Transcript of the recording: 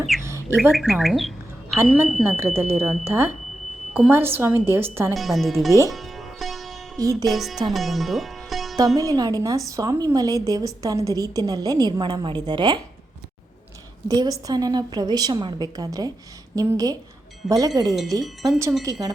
ಇವತ್ತು ನಾವು ಹನುಮಂತ ನಗರದಲ್ಲಿರುವಂಥ ಕುಮಾರಸ್ವಾಮಿ ದೇವಸ್ಥಾನಕ್ಕೆ ಬಂದಿದ್ದೀವಿ. ಈ ದೇವಸ್ಥಾನ ಬಂದು ತಮಿಳುನಾಡಿನ ಸ್ವಾಮಿಮಲೈ ದೇವಸ್ಥಾನದ ರೀತಿಯಲ್ಲೇ ನಿರ್ಮಾಣ ಮಾಡಿದ್ದಾರೆ. ದೇವಸ್ಥಾನನ ಪ್ರವೇಶ ಮಾಡಬೇಕಾದ್ರೆ ನಿಮಗೆ ಬಲಗಡೆಯಲ್ಲಿ ಪಂಚಮುಖಿ.